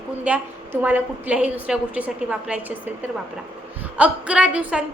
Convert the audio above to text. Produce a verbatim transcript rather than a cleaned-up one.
फेकून द्या. तुम्हाला कुठल्याही दुसऱ्या गोष्टीसाठी वापरायची असेल तर वापरा. अकरा दिवसां.